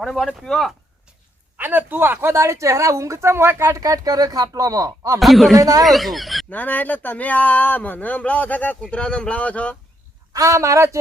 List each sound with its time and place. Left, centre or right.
0.0 s speech: centre
1.5 s speech: right
3.7 s speech: right
5.2 s speech: centre
5.5 s speech: right
5.8 s speech: centre
6.5 s speech: left
10.3 s speech: right